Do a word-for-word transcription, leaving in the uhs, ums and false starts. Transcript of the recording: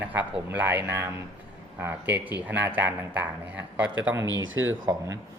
นะครับผมลายนาม เกจิคณาจารย์ต่างๆนะฮะก็จะต้องมีชื่อของ